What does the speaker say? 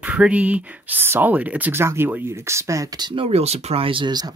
Pretty solid. It's exactly what you'd expect. No real surprises. Have